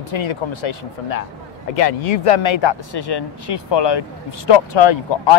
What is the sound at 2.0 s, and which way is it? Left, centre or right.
Speech, left.